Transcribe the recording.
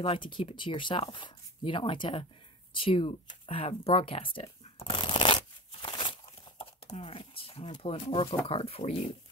You like to keep it to yourself. You don't like to broadcast it. All right, I'm going to pull an oracle card for you.